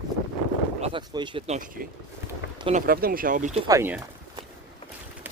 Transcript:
W latach swojej świetności to naprawdę musiało być tu fajnie.